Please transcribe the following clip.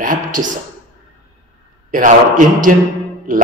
Baptism. In our Indian